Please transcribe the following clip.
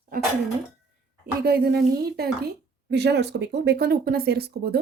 ಹಾಕಿದ್ದೀನಿ. ಈಗ ಇದನ್ನು ನೀಟಾಗಿ ವಿಷಲ್ ಹೊಡ್ಸ್ಕೋಬೇಕು. ಬೇಕಂದರೆ ಉಪ್ಪನ್ನ ಸೇರಿಸ್ಕೋಬೋದು.